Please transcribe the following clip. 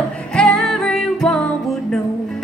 Everyone would know.